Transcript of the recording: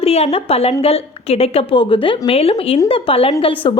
மாதிரியான பலன்கள் கிடைக்க போகுது, மேலும் இந்த பலன்கள் சுப.